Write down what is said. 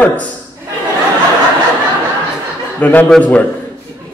Works. The numbers work.